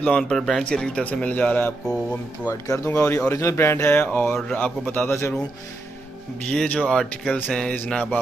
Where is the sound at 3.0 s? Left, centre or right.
Left.